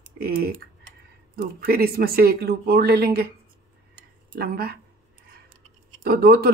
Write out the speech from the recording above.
1 2, फिर इसमें से एक लूप और ले लेंगे लंबा। तो दो तो।